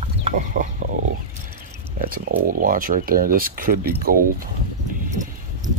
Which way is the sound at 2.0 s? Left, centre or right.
Right.